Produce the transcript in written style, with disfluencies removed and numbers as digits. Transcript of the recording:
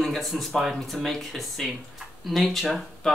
That's inspired me to make this zine. Nature by